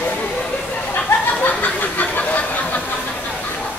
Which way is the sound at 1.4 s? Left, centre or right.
Left.